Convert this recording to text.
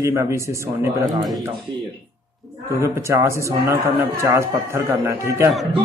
मैं अभी इसे सोने पे लगा देता हूँ, क्योंकि 50 ही सोना करना है, 50 पत्थर करना है, ठीक है।